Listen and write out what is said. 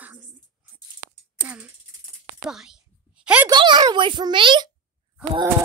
Bye. Hey, don't run away from me!